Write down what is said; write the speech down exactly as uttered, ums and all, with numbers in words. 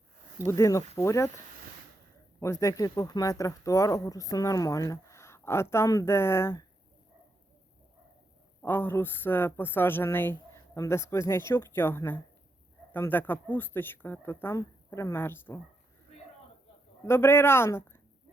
Будинок поряд, ось в декількох метрах, то агрусу нормально. А там, де агрус е, посаджений, там, де сквознячок тягне, там, де капусточка, то там примерзло. Добрий ранок!